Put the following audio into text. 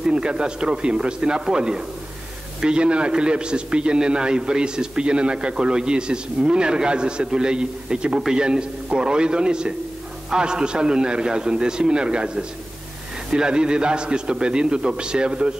Την καταστροφή, προς την απώλεια. Πήγαινε να κλέψεις, πήγαινε να υβρίσεις, πήγαινε να κακολογήσεις, μην εργάζεσαι, του λέγει, εκεί που πηγαίνεις, κορόιδον είσαι. Ας τους άλλους να εργάζονται, εσύ μην εργάζεσαι. Δηλαδή διδάσκεις το παιδί του το ψεύδος.